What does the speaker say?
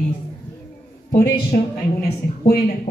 Por ello, algunas escuelas,